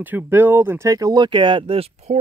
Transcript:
To build and take a look at this